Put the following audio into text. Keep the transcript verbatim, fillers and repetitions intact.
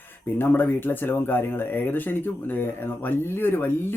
പിന്നെ നമ്മുടെ വീട്ടിലെ ചിലവും കാര്യങ്ങൾ ഏകദേശം എനിക്ക് ഏഹ് വലിയൊരു വലിയ.